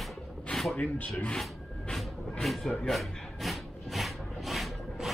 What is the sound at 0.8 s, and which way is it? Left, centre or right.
Speech, left.